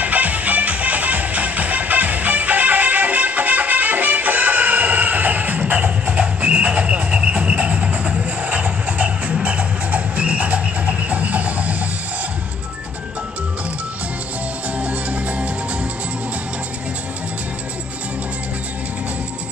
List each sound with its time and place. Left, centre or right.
0.0 s music: right
14.8 s music: right